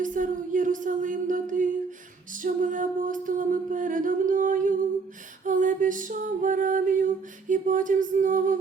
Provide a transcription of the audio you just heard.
Єрусалим до тих, що були апостолами передо мною, але пішов в Арабію і потім знову.